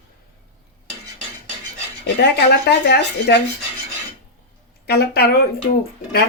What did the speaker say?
এটা কালারটা জাস্ট, এটার কালারটা আরও একটু ডার্ক।